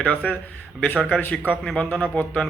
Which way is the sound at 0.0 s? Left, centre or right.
Left.